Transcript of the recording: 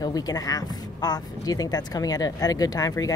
A week and a half off. Do you think that's coming at a good time for you guys?